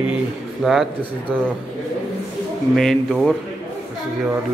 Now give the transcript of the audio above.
Flat. This is the main door. This is your